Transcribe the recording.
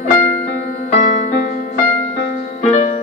(no speech)